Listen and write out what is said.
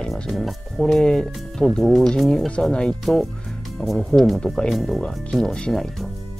ありますので、これと同時に押さないと、このホームとかエンドが機能しないと。